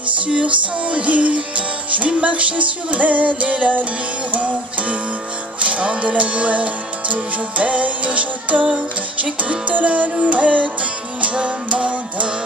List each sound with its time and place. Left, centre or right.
0.3 s music: right